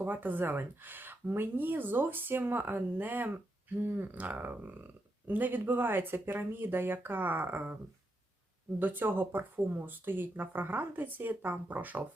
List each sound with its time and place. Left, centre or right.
0.0 s speech: right
8.8 s speech: right